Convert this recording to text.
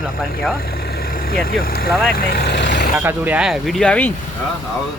લપાન કે હો કે લવાય કે નહીં? કાકા જોડે આયા, વિડીયો આવી. હા, આવો.